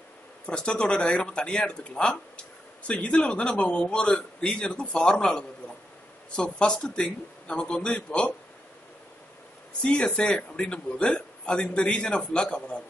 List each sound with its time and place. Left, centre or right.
0.5 s a man's voice: centre
9.8 s a man's voice: centre